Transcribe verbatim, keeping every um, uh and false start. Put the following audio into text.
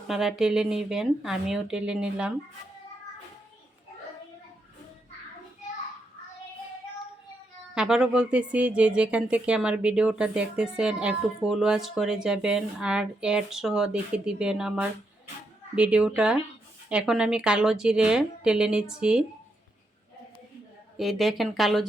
আপনারা টেলে নেবেন, আমিও টেলে নিলাম। আবারও বলতেছি যে যেখান থেকে আমার ভিডিওটা দেখতেছেন একটু ফুল ওয়াচ করে যাবেন আর অ্যাড সহ দেখে দিবেন আমার ভিডিওটা। এখন আমি কালো জিরে টেলে নিচ্ছি। এই দেখেন কালো।